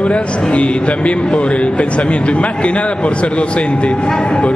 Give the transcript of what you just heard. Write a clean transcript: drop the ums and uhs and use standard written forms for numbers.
Obras y también por el pensamiento, y más que nada por ser docente.